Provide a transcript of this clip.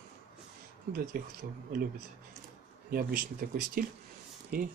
Для тех, кто любит необычный такой стиль и